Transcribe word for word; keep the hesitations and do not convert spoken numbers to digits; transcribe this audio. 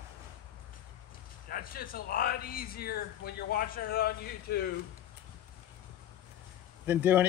That shit's a lot easier when you're watching it on YouTube. Than doing it.